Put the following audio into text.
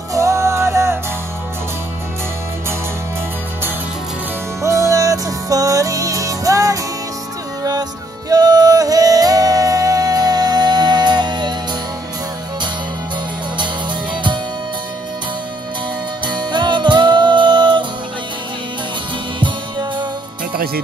Water. Well, that's a funny place to rest your head. I'm only here. Ito kay.